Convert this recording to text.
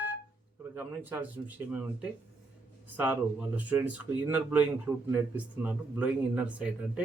ఇక్కడ గమనించాల్సిన విషయం ఏమంటే, సారు వాళ్ళ స్టూడెంట్స్కు inner blowing flute నేర్పిస్తున్నారు. Blowing inner side అంటే.